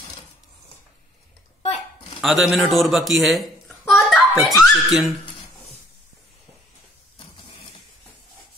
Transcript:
आधा मिनट और बाकी है, 25 सेकेंड।